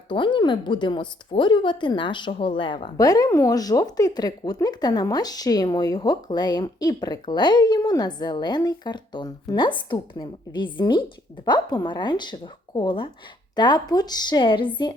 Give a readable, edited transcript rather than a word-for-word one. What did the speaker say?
Картоні ми будемо створювати нашого лева. Беремо жовтий трикутник та намащуємо його клеєм і приклеюємо на зелений картон. Наступним візьміть два помаранчевих кола та по черзі.